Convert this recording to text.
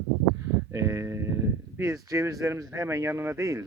Biz cevizlerimizin hemen yanına değil.